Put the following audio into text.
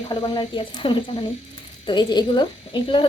ভালো বাংলা আর কি আছে আমার জানা নেই। তো এই যে এগুলো এগুলো।